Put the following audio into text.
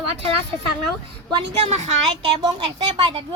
วัชระสังนะวันนี้ก็มาขายแกบงแอกเซ่ใบดับ